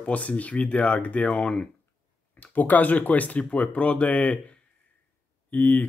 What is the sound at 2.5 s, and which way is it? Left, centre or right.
Speech, left.